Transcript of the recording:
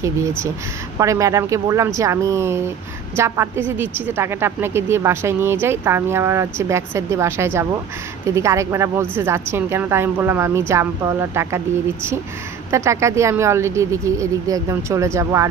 দিয়েছি। পরে ম্যাডামকে বললাম যে আমি যা পারতেছি দিচ্ছি, যে টাকাটা আপনাকে দিয়ে বাসায় নিয়ে যাই। তা আমি আবার হচ্ছে ব্যাক সাইড দিয়ে বাসায় যাব। তো এদিকে আরেক ম্যাডাম বলতেছে যাচ্ছেন কেন? তা আমি বললাম আমি যা বলার টাকা দিয়ে দিচ্ছি। তা টাকা দিয়ে আমি অলরেডি এদিক দিয়ে একদম চলে যাব। আর।